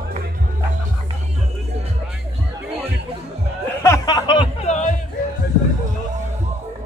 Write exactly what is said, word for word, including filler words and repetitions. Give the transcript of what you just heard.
I'm dying.